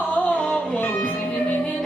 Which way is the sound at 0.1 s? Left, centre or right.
Left.